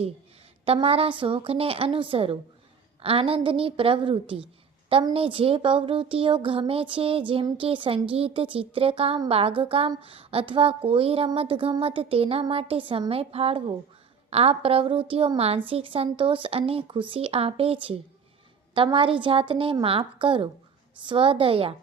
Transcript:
તમારા શોખને અનુસરો. આનંદની પ્રવૃત્તિ. તમને જે પ્રવૃત્તિઓ ગમે છે, જેમ કે સંગીત, ચિત્રકામ, બાગકામ અથવા કોઈ રમતગમત, તેના માટે સમય ફાળવો. આ પ્રવૃત્તિઓ માનસિક સંતોષ અને ખુશી આપે છે. તમારી જાતને માફ કરો. સ્વદયા.